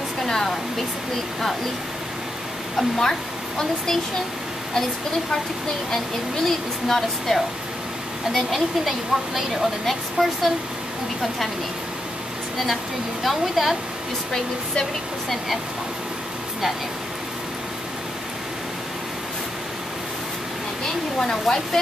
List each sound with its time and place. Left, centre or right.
0.2 s a sound: centre
3.0 s speech: centre
6.4 s a woman's voice: centre
13.2 s a woman's voice: centre
14.3 s speech: centre
21.2 s speech: centre